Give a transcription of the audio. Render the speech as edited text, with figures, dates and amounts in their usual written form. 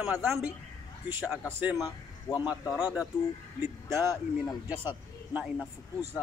Madhambi. Kisha akasema wa mataradatu liddai min aljasad, na inafukuza.